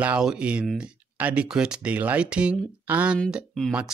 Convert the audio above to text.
Allow in adequate daylighting and